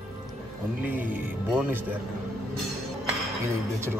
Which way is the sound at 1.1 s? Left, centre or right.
Centre.